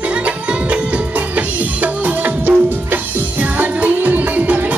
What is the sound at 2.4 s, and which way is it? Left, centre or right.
Music, right.